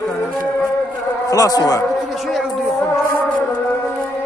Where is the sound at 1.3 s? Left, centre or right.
Left.